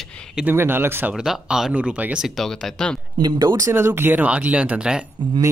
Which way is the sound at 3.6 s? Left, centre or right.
Right.